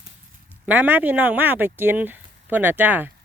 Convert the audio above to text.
มามาพี่น้องมาเอาไปกินพุ่นน่ะจ้า